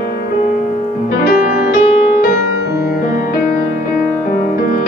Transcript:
(no speech)